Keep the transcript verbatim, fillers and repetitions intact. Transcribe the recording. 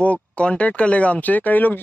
वो कांटेक्ट कर लेगा हमसे। कई लोग।